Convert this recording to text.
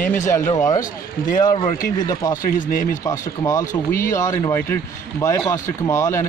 Name is Elder Waris. They are working with the pastor. His name is Pastor Kamal. So we are invited by Pastor Kamal and